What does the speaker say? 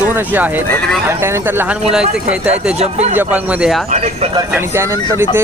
दोन असे आहेत. आणि त्यानंतर लहान मुलं इथे खेळत आहेत जम्पिंग जपांगमध्ये ह्या. आणि त्यानंतर इथे.